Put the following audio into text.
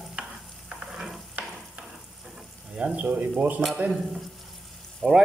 Ayan, so i-boss natin. Alright.